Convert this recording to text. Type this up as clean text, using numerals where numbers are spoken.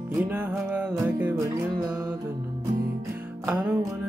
You know how I like it when you're loving on me. I don't wanna.